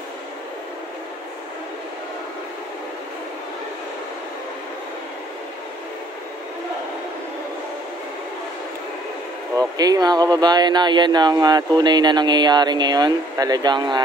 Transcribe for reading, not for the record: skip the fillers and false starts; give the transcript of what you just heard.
Okay mga kababayan, na yan ang tunay na nangyayari ngayon. Talagang